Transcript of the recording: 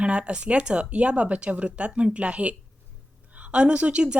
राहणार असल्याचं याबाबतच्या वृत्तात म्हटलं आहे. अनुसूचित.